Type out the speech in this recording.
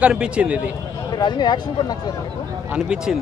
అనిపించింది ఇది. రజనీ యాక్షన్ కూడా నచ్చలేదు మీకు? అనిపించింది.